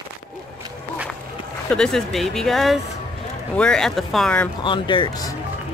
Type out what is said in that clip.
So this is baby, guys. We're at the farm on dirt.